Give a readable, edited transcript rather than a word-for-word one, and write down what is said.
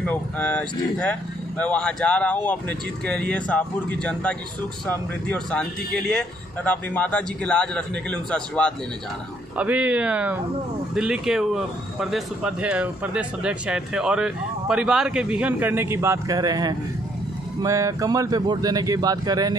में स्थित है। मैं वहां जा रहा हूं अपने जीत के लिए, शाहपुर की जनता की सुख समृद्धि और शांति के लिए तथा अपनी माता जी के लाज रखने के लिए उनसे आशीर्वाद लेने जा रहा हूं। अभी दिल्ली के प्रदेश अध्यक्ष आए थे और परिवार के विघटन करने की बात कह रहे हैं, मैं कमल पे वोट देने की बात कर रहे हैं।